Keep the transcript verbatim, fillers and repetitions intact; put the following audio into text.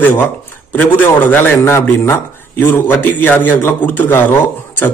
பிரபுதேவா பிரபுதேவோட வேலை என்ன அப்படின்னா, இவர் வட்டிக்கு யார் யாருக்கெல்லாம் கொடுத்துருக்காரோ.